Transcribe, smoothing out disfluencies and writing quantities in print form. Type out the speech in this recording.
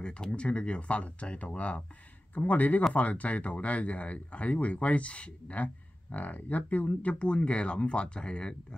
哋統稱都叫做法律制度啦。咁我哋呢個法律制度咧，就係喺回歸前咧，一般嘅諗法就係。